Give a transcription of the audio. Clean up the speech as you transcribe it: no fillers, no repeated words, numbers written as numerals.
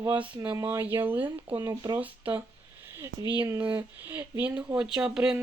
Вас немає ялинку, ну просто він хоча б.